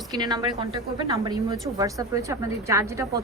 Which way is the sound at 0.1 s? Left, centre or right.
Centre.